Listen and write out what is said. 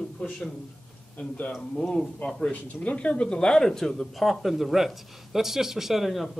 Push and move operations. We don't care about the latter two, the pop and the ret. That's just for setting up.